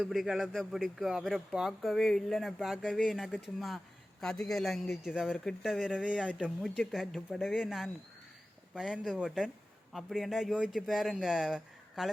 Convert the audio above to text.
இப்படி களத்தை பிடிக்கும். அவரை பார்க்கவே இல்லைன்னு பார்க்கவே எனக்கு சும்மா கதிகலங்கிச்சுது. அவர் கிட்ட வரவே அவர்கிட்ட மூச்சு காட்டுப்படவே நான் பயந்து போட்டேன். அப்படி என்றால் யோசிச்சு பாருங்க.